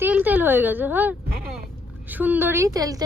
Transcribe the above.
তেল তেল হয়ে গেছে। হ্যাঁ, সুন্দরী তেল।